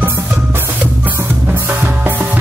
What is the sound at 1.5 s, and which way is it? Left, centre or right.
Music, right.